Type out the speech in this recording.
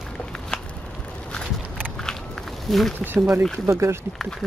Ну, совсем маленький багажник такой.